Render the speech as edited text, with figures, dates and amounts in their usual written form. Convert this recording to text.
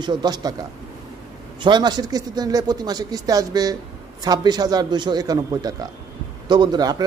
210 টাকা। 6 মাসের কিস্তিতে নিলে প্রতি মাসে কিস্তি আসবে 26,291 টাকা। তো বন্ধুরা, আপনারা